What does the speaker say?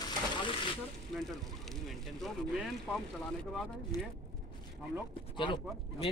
खाली pressure maintain होगा। तो मेन पंप चलाने के बाद ये हम लोग चलो।